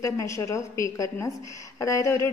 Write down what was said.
The measure of peakedness. അതായത് ഒരു